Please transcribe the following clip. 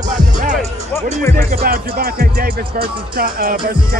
What do you think about Gervonta Davis versus?